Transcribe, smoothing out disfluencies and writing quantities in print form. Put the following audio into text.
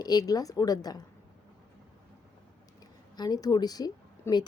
1 glass उडद डाळ आणि थोडीशी मेथी.